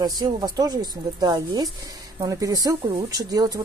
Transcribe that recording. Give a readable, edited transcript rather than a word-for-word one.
Спросила, у вас тоже есть? Он говорит, да, есть, но на пересылку лучше делать вот.